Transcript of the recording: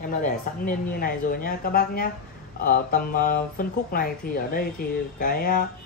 Em đã để sẵn lên như này rồi nhá các bác nhá. Ở tầm phân khúc này thì ở đây thì cái.